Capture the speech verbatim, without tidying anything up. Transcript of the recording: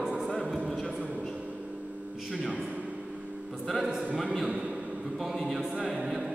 Асая будет получаться лучше. Еще нюанс. Постарайтесь в момент выполнения асая не